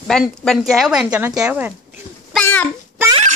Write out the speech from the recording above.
Ben chéo Ben cho nó chéo Ben. Ba.